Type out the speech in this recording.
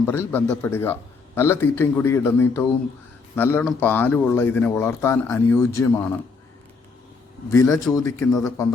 നമ്പറിൽ ബന്ധപ്പെടുക. നല്ല തീറ്റയും കൂടി ഇടനീട്ടവും നല്ലോണം പാലുമുള്ള ഇതിനെ വളർത്താൻ അനുയോജ്യമാണ്. വില ചോദിക്കുന്നത്.